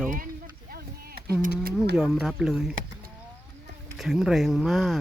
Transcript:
ยอมรับเลย แข็งแรงมาก